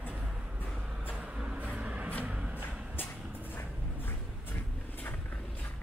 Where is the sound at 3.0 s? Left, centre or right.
Left.